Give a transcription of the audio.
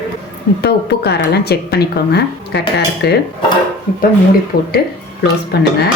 இப்போ உப்பு காரெல்லாம் செக் பண்ணிக்கோங்க, கரெக்டாக இருக்குது. இப்போ மூடி போட்டு க்ளோஸ் பண்ணுங்கள்.